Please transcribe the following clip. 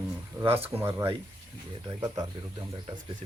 রাজকুমার রায় যে ড্রাইভার, তার বিরুদ্ধে আমরা একটা স্পেসিফিক।